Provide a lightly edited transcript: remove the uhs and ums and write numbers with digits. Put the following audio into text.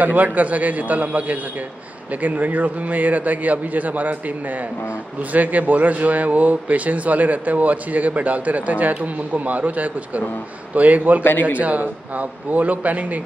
Convert कर सके, जितना लंबा खेल सके। लेकिन रणजी ट्रॉफी में ये रहता है कि अभी जैसे हमारा टीम नया है, दूसरे के बॉलर जो हैं वो पेशेंस वाले रहते हैं, वो अच्छी जगह पे डालते रहते हैं, चाहे तुम उनको मारो चाहे कुछ करो। तो एक बॉल कभी अच्छा, हाँ, वो लोग पैनिक नहीं।